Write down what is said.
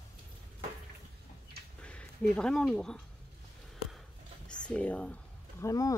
Il est vraiment lourd. C'est vraiment